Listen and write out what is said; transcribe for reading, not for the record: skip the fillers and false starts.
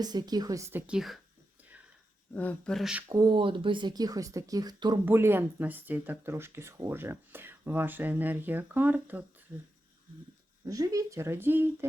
Якихось таких перешкод, без якихось таких турбулентностей, так трошки схоже. Ваша енергія карт. От, живіть, радійте.